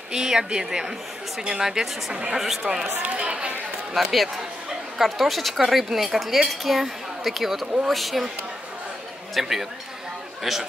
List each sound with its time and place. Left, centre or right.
0.1 s a woman's voice: centre
2.1 s speech: centre
2.4 s speech: centre
2.9 s speech: right
3.9 s speech: centre
7.6 s speech: centre
7.9 s speech: centre
9.3 s speech: centre